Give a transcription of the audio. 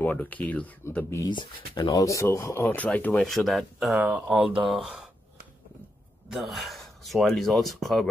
Want to kill the bees, and also try to make sure that all the soil is also covered.